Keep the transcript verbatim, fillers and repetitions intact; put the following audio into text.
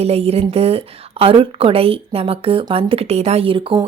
இருந்து அருட்கொடை நமக்கு வந்துக்கிட்டே தான் இருக்கும்.